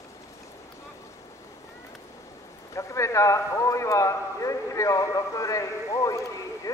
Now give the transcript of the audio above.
100m大岩11秒60、大石。